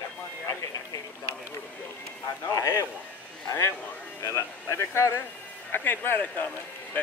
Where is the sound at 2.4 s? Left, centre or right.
Left.